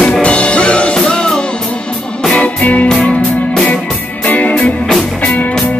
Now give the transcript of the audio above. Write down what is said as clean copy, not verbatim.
Through the storm.